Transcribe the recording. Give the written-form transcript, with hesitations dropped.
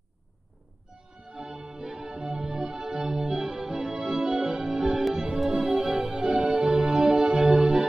(no speech)